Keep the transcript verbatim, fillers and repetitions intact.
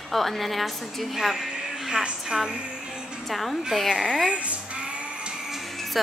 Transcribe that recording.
Oh, and then I also do have hot tub down there. So.